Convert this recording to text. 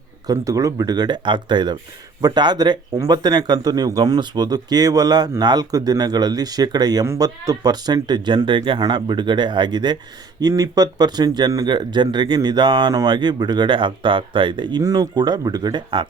ಕಂತುಗಳು ಬಿಡುಗಡೆ ಆಗ್ತಾ ಇದ್ದಾವೆ. ಬಟ್ ಆದರೆ ಒಂಬತ್ತನೇ ಕಂತು ನೀವು ಗಮನಿಸ್ಬೋದು, ಕೇವಲ 4 ದಿನಗಳಲ್ಲಿ 80% ಜನರಿಗೆ ಹಣ ಬಿಡುಗಡೆ ಆಗಿದೆ. ಇನ್ನು 20% ಜನರಿಗೆ ನಿಧಾನವಾಗಿ ಬಿಡುಗಡೆ ಆಗ್ತಾ ಆಗ್ತಾ ಇದೆ. ಇನ್ನೂ ಕೂಡ ಬಿಡುಗಡೆ ಆಗ್ತಾ.